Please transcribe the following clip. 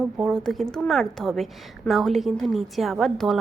বড় কিন্তু নাড়তে হবে, না হলে কিন্তু নিচে আবার দলা।